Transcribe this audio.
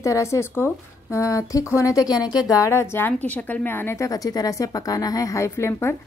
तरह से इसको थिक होने तक यानी कि गाढ़ा जैम की शक्ल में आने तक अच्छी तरह से पकाना है हाई फ्लेम पर।